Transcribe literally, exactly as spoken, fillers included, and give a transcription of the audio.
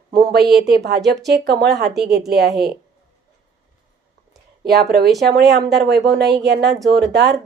मुंबई येथे भाजपचे कमळ हाती घेतले आहे. या प्रवेशामुळे आमदार वैभव नाईक यांना जोरदार.